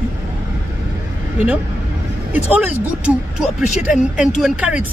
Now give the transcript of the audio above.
You know, it's always good to appreciate and to encourage.